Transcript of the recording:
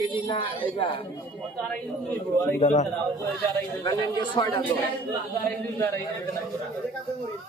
KG না এবার? না। এবার নেন 6টা তো।